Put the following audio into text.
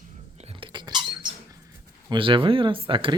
Глянь, такий красивий. Уже вырос, а.